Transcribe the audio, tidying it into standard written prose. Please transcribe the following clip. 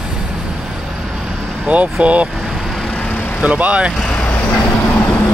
ओफो, चलो बाय।